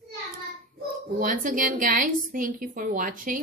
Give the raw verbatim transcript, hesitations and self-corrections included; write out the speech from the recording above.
Once again, guys, thank you for watching.